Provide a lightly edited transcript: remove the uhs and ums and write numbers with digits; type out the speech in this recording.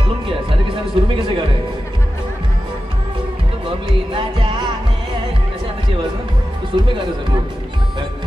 Problem क्या है? सारे के सारे सुर में कैसे गा रहे हैं? तो नॉर्मली ना जाने ऐसे आना चाहिए आवाज ना, तो सुर में गा रहे सब लोग।